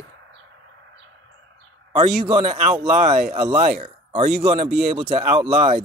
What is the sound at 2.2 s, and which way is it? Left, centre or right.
Speech, right.